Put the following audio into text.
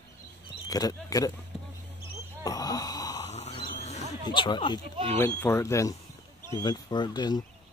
Get it, get it. Oh, he tried, he went for it then. He went for it then.